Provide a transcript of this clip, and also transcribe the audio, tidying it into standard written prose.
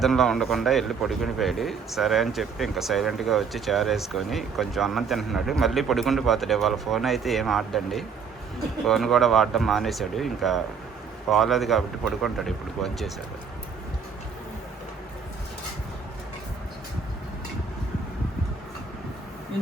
ప్రార్థనలో ఉండకుండా వెళ్ళి పడుకుని పోయాడు. సరే అని చెప్పి ఇంకా సైలెంట్గా వచ్చి చైర్ వేసుకొని కొంచెం అన్నం తింటున్నాడు. మళ్ళీ పడుకుండి పోతాడు. వాళ్ళ ఫోన్ అయితే ఏం ఆడడండి, ఫోన్ కూడా వాడడం మానేశాడు. ఇంకా పోలేదు కాబట్టి పడుకుంటాడు ఇప్పుడు భోంచేశాడు.